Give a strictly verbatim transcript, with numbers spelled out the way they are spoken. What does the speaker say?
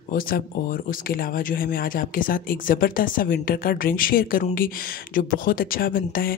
वो सब। और उसके अलावा जो है मैं आज आपके साथ एक ज़बरदस्त सा विंटर का ड्रिंक शेयर करूँगी जो बहुत अच्छा बनता है।